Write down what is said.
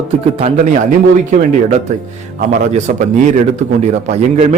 தண்டனை அனுபவிக்க வேண்டிய இடத்தை அமராஜேசப்பா நீர் எடுத்துக்கொண்டீரப்பா. எங்கள்.